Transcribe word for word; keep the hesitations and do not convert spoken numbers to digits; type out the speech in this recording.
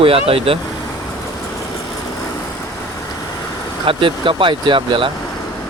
आता इथं खातेत का पाहिजे आपल्याला.